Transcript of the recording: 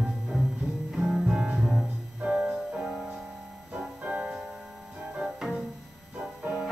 (no speech)